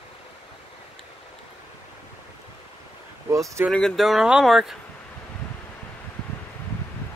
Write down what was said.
Well, it's doing a good donor Hallmark.